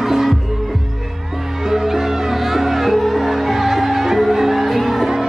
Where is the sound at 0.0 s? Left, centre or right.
Centre.